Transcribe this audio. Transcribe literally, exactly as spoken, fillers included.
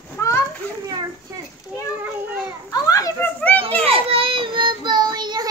Mom, come here. I want to break it.